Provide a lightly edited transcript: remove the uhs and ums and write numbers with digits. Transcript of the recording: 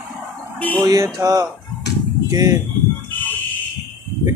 वो ये था कि।